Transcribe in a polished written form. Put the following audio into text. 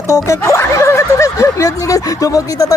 Kokek. Wah, guys, lihat nih guys. Coba kita.